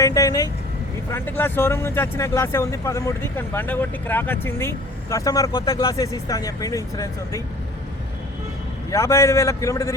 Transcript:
Paint అయినాయి. ఈ front glass showroom నుంచి వచ్చిన గ్లాసే ఉంది 13ది, కానీ బండ కొట్టి క్రాక్ వచ్చింది. కస్టమర్ కొత్త గ్లాసెస్ ఇస్తా అని చెప్పిండు. ఇన్సూరెన్స్ ఉంది. 55,000 కిలోమీటర్.